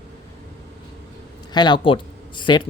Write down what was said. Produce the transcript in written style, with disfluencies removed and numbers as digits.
ให้เรากด set.